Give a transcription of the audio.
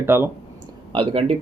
கேட்டாலும் அது கண்டிப்பாக.